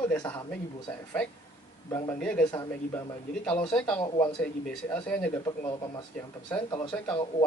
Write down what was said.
Ada sahamnya di Bursa Efek, Bank Mandiri ada sahamnya di Bank Mandiri. Kalau saya taruh uang saya di BCA, saya hanya dapat 0, sekian persen. Kalau saya taruh uang